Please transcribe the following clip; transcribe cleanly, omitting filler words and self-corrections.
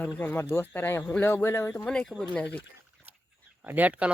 છે. મારા દોસ્તાર અહીંયા હું લેવા બોલ્યા હોય તો મને ખબર નથી. આ ડેટકાનો.